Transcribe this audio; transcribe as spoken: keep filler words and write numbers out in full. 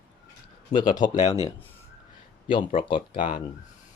เมื่อกระทบแล้วเนี่ย ย่อมปรากฏการ